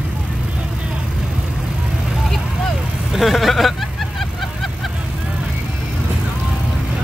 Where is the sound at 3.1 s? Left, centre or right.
Centre.